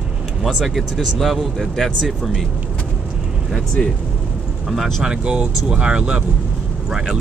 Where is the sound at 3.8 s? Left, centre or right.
Centre.